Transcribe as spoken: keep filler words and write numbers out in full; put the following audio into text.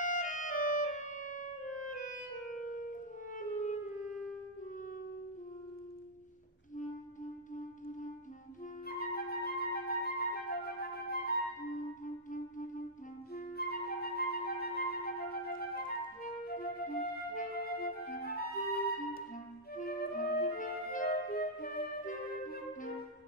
(no speech)